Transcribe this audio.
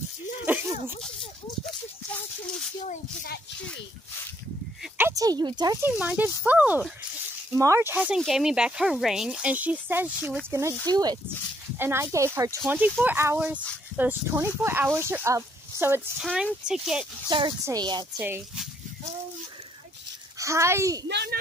No, look what the skeleton is doing to that tree. Etty, you dirty-minded fool! Marge hasn't gave me back her ring, and she said she was gonna do it. And I gave her 24 hours. Those 24 hours are up, so it's time to get dirty, Etty. Hi. No.